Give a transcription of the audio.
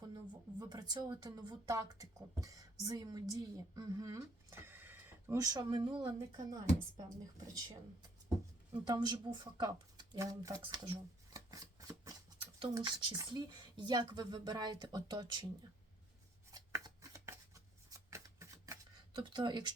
Випрацьовувати нову тактику взаємодії. Угу. Тому що минуле не канає з певних причин. Ну, там вже був факап, я вам так скажу. В тому ж числі, як ви вибираєте оточення. Тобто, якщо